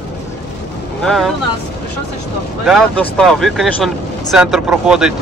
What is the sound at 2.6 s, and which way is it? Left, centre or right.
Speech, centre.